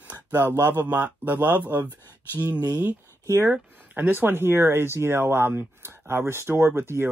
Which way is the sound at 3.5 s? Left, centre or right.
Right.